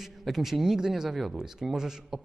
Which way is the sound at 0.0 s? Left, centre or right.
Centre.